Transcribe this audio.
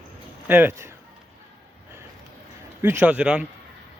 Evet. 3 Haziran.